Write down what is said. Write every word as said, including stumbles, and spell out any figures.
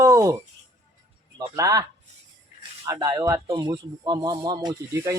બાપલા, આ ડાયો વાત તો મુસ મો મો મો સીધી કઈ.